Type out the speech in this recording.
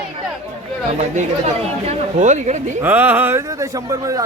थांबा, दे इकडे दे. हो, इकडे दे. हा, ते 100 मध्ये.